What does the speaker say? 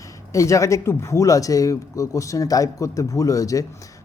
এই জায়গাটা একটু ভুল আছে, কোশ্চেনে টাইপ করতে ভুল হয়েছে।